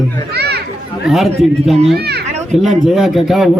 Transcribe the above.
ஆரத்தி எடுத்துட்டாங்க. எல்லாம் ஜெயா காக்கா.